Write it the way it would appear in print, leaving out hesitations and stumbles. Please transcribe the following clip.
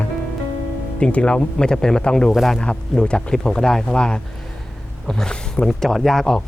จริงๆแล้วไม่จำเป็นมาต้องดูก็ได้นะครับ ดูจากคลิปผมก็ได้เพราะว่า มันจอดยากออก